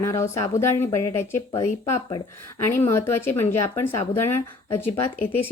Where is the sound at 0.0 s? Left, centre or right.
Centre.